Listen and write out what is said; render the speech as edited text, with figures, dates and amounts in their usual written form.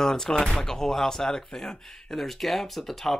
It's going to act like a whole house attic fan. And there's gaps at the top.